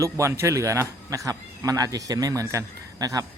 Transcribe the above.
ลูกบอลช่วยเหลือเนาะนะครับ มันอาจจะเขียนไม่เหมือนกันนะครับ